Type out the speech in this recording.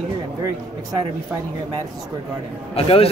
Here, I'm very excited to be fighting here at Madison Square Garden.